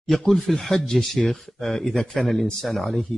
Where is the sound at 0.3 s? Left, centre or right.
Centre.